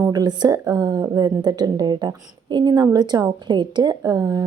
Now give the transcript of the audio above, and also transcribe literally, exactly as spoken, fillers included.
Noodles വെന്തിട്ടുണ്ട് കേട്ടോ. ഇനി നമ്മൾ ചോക്ലേറ്റ്.